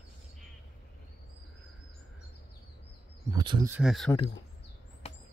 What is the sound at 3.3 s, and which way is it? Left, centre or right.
Speech, centre.